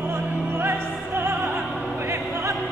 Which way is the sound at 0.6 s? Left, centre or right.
Right.